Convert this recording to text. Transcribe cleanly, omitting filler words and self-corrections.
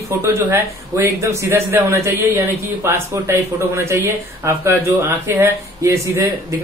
Photo जो है वो एकदम सीधा सीधा होना चाहिए, यानी कि passport type photo होना चाहिए। आपका जो आंखें है ये सीधे।